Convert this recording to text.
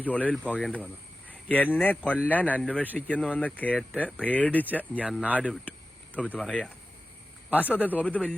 ഒളിവിൽ പോകേണ്ടി വന്നു. എന്നെ കൊല്ലാൻ അന്വേഷിക്കുന്നുവെന്ന് കേട്ട് പേടിച്ച് ഞാൻ നാട് വിട്ടു. തോബിത്ത് പറയാ. വാസ്തവത്തിൽ തോബിത്ത് വലിയ